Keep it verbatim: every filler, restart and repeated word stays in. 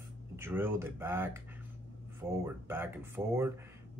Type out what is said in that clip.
Drill the back, forward, back and forward.